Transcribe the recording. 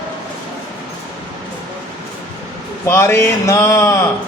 পারে না।